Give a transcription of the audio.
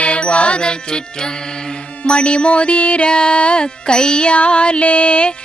വാതിൽ ചുറ്റും. മണിമോതിര കയ്യാലേ.